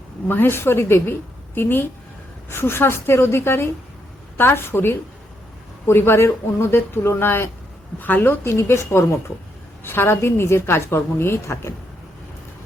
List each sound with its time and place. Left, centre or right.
0.3 s a woman's voice: left